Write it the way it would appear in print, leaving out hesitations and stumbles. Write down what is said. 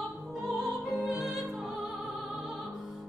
Pietà.